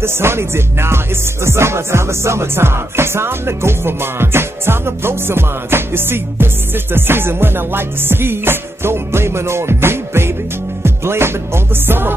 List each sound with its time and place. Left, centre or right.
0.0 s music: right